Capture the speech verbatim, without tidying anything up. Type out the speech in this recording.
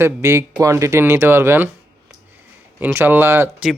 Big quantity নিতে পারবেন ইনশাল্লাহ। চিপ।